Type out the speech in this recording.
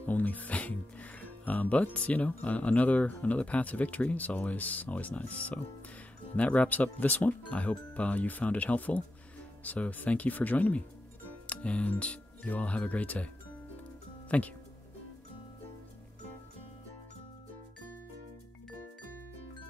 Only thing. But, you know, another path to victory is always, always nice. So, and that wraps up this one. I hope you found it helpful. So thank you for joining me, and you all have a great day. Thank you.